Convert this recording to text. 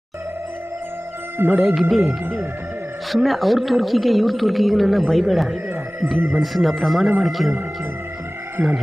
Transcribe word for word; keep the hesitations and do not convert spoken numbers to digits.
ನೋಡೆ ಗಿಡ್ಡಿ, ಸುಮ್ಮನೆ ಅವ್ರ ತೋರ್ಕಿಗೆ ಇವ್ರ ತೋರ್ಕಿಗೆ ನನ್ನ ಬೈಬೇಡ. ನಿನ್ನ ಮನಸ್ಸನ್ನ ಪ್ರಮಾಣ ಮಾಡಿ ಕೇಳು ನಾನು.